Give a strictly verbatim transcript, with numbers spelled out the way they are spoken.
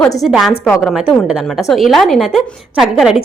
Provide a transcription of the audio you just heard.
వచ్చేసి dance programme అయితే ఉండదు అనమాట. సో ఇలా నేనైతే చక్కగా రెడీ.